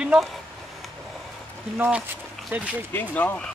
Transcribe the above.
No. No. Sebi, sebi. No.